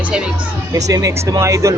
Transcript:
SMX. SMX to mga idol.